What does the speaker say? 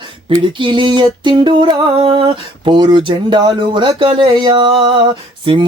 పిడికిలి ఎత్తిండురా, పోరు జెండాలు ఉరకలేయా. సింహ.